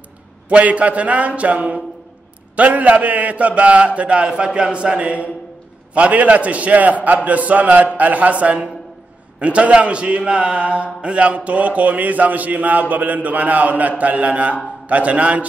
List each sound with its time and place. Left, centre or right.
0.5 s a man's voice: right
7.2 s a sound: right
8.0 s a man's voice: right